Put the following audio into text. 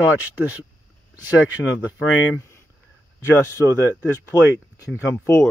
Notched this section of the frame just so that this plate can come forward.